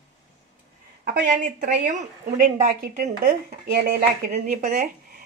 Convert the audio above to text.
അപ്പോൾ ഞാൻ ഇത്രയും ഇവിടെ ഉണ്ടാക്കിയിട്ടുണ്ട്, ഇലയിലാക്കിയിട്ടുണ്ട്. ഇനിയിപ്പോൾ.